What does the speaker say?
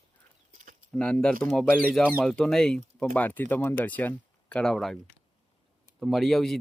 અને અંદર તો મોબાઈલ લઈ જવા મળતો નહીં, પણ બહારથી તમને દર્શન કરાવડાવ્યું. તો મળી આવું.